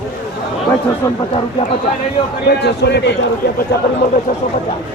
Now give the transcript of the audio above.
ભાઈ, 650 રૂપિયા 50, ભાઈ, 650 રૂપિયા 50, પરિમલભાઈ, 650.